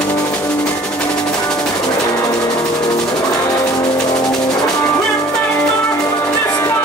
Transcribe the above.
Remember this.